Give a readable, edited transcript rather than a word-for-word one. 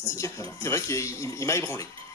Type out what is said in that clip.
C'est vrai qu'il m'a ébranlé.